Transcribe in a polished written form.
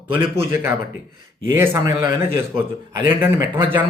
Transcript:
తొలి పూజ కాబట్టి ఏ సమయంలో అయినా చేసుకోవచ్చు. అదేంటంటే మిట్ట మధ్యాహ్నం.